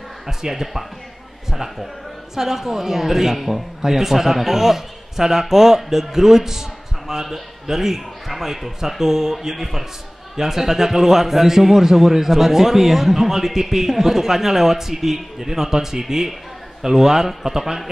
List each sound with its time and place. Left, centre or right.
0.3 s a man's voice: centre
2.3 s a man's voice: centre